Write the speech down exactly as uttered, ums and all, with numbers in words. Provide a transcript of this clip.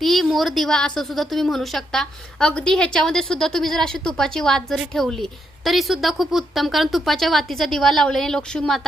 मोर दिवा असं सुद्धा तुम्ही म्हणू शकता. अगदी ह्याच्यामध्ये सुद्धा तुम्ही जर अशी तुपाची वात जरी ठेवली तरी सुद्धा खूप उत्तम, कारण तुपाच्या वातीचा दिवा लावल्याने लक्ष्मी माता.